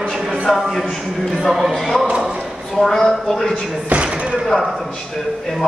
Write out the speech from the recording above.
Çevirsem diye düşündüğüm bir zaman oldu ama sonra o da içime sinmedi ve bıraktım işte. En